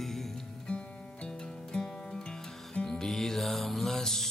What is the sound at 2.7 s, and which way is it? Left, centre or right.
Music, centre.